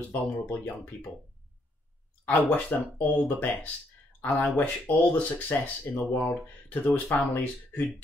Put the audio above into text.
Vulnerable young people. I wish them all the best, and I wish all the success in the world to those families who